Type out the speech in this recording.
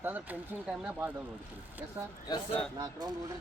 ಅಂದ್ರೆ ಫಿನಿಶಿಂಗ್ ಟೈಮ್ನಾಗ ಭಾಳ down ಹೊಡಿತೀರಿ. Yes sir? Yes sir. ನಾಲ್ಕು ರೌಂಡ್ ಹೊಡ್ರಿ.